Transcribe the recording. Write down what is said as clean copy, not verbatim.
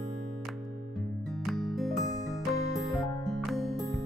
(no speech)